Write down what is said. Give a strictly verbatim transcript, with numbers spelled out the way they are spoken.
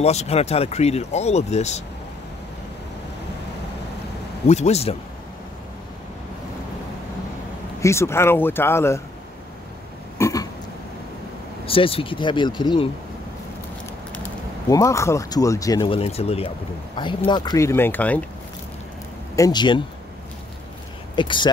Allah subhanahu wa ta'ala created all of this with wisdom. He subhanahu wa ta'ala says fi Kitab al-Kareem, وَمَا خَلَقْتُ الْجِنَّ وَالْإِنسَ إِلَّا لِيَعْبُدُونَ. I have not created mankind and jinn except